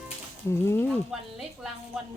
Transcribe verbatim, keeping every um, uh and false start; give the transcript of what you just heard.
อืม รางวัลเล็กรางวัล